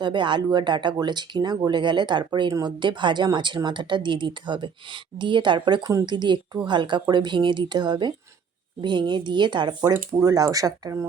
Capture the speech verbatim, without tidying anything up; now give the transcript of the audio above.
হবে আলু আর ডাঁটা গলেছে কি না। গলে গেলে তারপরে এর মধ্যে ভাজা মাছের মাথাটা দিয়ে দিতে হবে। দিয়ে তারপরে খুন্তি দিয়ে একটু হালকা করে ভেঙে দিতে হবে। ভেঙে দিয়ে তারপরে পুরো লাউ শাকটার।